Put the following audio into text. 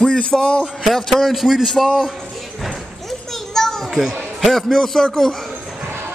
Swedish fall, half turn, Swedish fall. Okay, half mill circle.